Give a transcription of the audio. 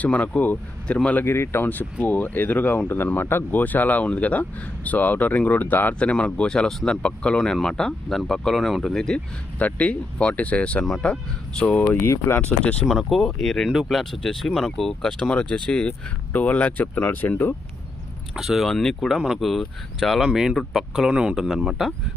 మనకు తిరుమలగిరి టౌన్షిప్ ఎదురుగా ఉంటుందన్నమాట. గోశాల ఉంది కదా, so outer ring road దాటితేనే మనకు గోశాల వస్తుంది, దాని పక్కలోనే అనమాట. దాని పక్కలోనే ఉంటుంది. ఇది 30-40 సైజెస్ అనమాట. సో ఈ ప్లాట్స్ వచ్చేసి మనకు, ఈ రెండు ప్లాట్స్ వచ్చేసి మనకు కస్టమర్ వచ్చేసి 12 ల్యాక్ చెప్తున్నాడు సెంటు. సో ఇవన్నీ కూడా మనకు చాలా మెయిన్ రోడ్ పక్కలోనే ఉంటుందన్నమాట.